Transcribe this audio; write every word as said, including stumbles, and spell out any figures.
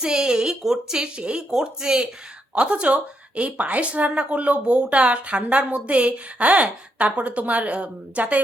এই করছে, সেই করছে, অথচ এই পায়েস রান্না করলো বউটা ঠান্ডার মধ্যে, হ্যাঁ, তারপরে তোমার যাতে।